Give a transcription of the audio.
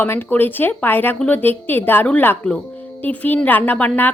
Comment করেছে, পায়রাগুলো দেখতে দারুণ লাগলো, টিফিন রান্নাবান্না।